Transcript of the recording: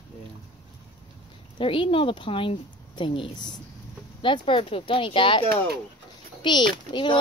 Yeah. They're eating all the pine thingies. That's bird poop. Don't eat that. Chico! B, leave it alone.